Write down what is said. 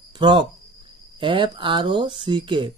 Frock, FROCK।